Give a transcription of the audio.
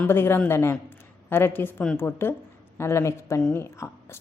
50 gram தானே, அரை teaspoon போட்டு நல்லா மிக்ஸ் பண்ணி.